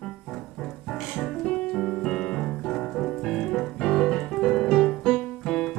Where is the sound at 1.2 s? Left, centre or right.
Left.